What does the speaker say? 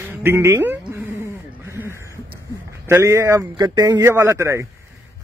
डिंग डिंग। चलिए अब करते हैं ये वाला ट्राई।